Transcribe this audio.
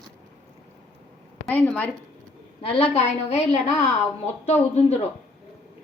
இந்த மாதிரி நல்லா காயணுங்க, இல்லைன்னா மொத்தம் உதிர்ந்துடும்.